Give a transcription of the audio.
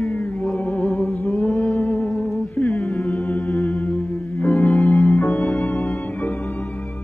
Philosophie.